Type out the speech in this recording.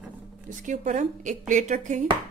इसके ऊपर हम एक प्लेट रखेंगे।